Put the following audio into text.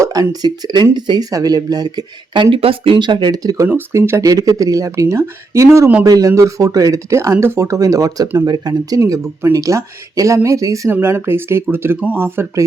And 6 ரெண்டு size அவைலபிளாக இருக்குது. கண்டிப்பாக ஸ்க்ரீன்ஷாட் எடுத்துருக்கணும். ஸ்க்ரீன்ஷாட் எடுக்க தெரியல அப்படின்னா இன்னொரு மொபைல்லேருந்து ஒரு ஃபோட்டோ எடுத்துகிட்டு அந்த ஃபோட்டோவை இந்த வாட்ஸ்அப் நம்பருக்கு அனுப்பிச்சு நீங்கள் புக் பண்ணிக்கலாம். எல்லாமே ரீசனபிளான ப்ரைஸ்லேயே கொடுத்துருக்கோம். Offer price.